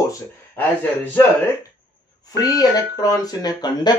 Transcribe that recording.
As a result, free electrons in a conductor.